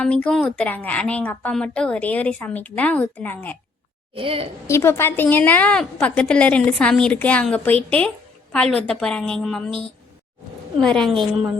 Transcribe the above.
சாமிக்கும் ஊற்றுறாங்க. ஆனால் எங்கள் அப்பா மட்டும் ஒரே ஒரு சாமிக்கு தான் ஊற்றுனாங்க. இப்போ பார்த்தீங்கன்னா பக்கத்தில் ரெண்டு சாமி இருக்குது. அங்கே போயிட்டு பால் ஊற்ற போகிறாங்க எங்கள் மம்மி. வராங்க எங்கள் மம்மி.